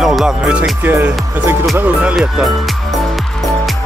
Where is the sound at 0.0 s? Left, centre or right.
Centre.